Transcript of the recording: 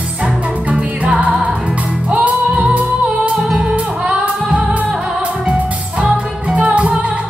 Sangat gembira. Oh, sampai ketawa.